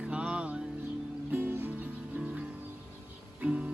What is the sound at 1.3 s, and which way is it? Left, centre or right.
Music, right.